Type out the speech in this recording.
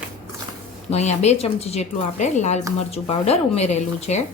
તો અહીંયા 2 ચમચી જેટલું આપણે લાલ મરચું પાવડર ઉમેરેલું છે.